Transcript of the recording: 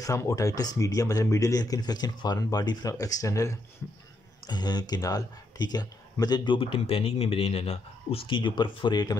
From otitis media, मतलब middle ear के infection, foreign body from external canal, ठीक है, मतलब जो भी टिम्पेनिक मेम्ब्रेन है ना उसकी जो परफोरेट।